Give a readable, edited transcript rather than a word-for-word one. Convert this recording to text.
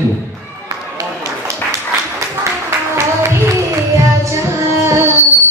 आजा।